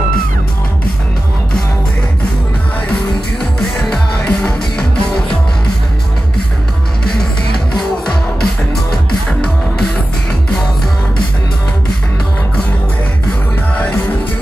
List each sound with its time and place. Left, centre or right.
3.5 s music: centre
7.2 s music: centre
13.7 s music: centre